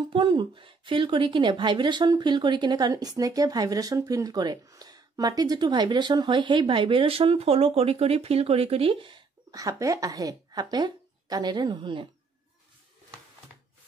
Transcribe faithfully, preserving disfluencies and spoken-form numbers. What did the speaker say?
কম্পন ফিল কৰি কিনে, ভাইব্ৰেশ্যন ফিল কৰি কিনে, কাৰণ স্নেকে ভাইব্ৰেশ্যন ফিল কৰে। মাটিত যিটো ভাইব্ৰেশ্যন হয়, সেই ভাইব্ৰেশ্যন ফ'ল' কৰি কৰি, ফিল কৰি কৰি সাপে আহে। সাপে কাণেৰে নুশুনে।